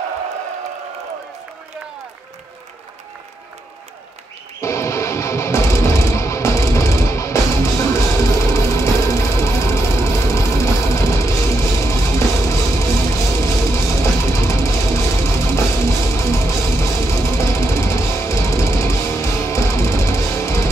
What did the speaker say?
(no speech)